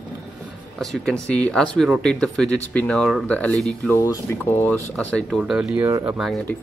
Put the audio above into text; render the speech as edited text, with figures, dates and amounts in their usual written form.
As you can see, as we rotate the fidget spinner, the LED glows because, as I told earlier, a magnetic